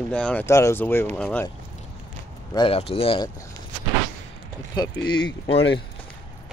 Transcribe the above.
Down. I thought it was the wave of my life. Right after that, the puppy, good morning.